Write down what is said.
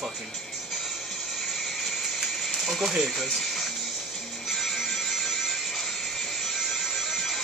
Fucking. Oh, go ahead, cuz.